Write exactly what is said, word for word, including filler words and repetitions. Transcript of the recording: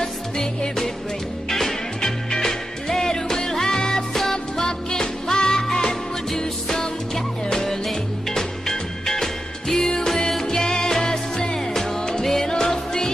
Spirit ring. Later we'll have some pumpkin pie and we'll do some caroling. You will get a sentimental feeling.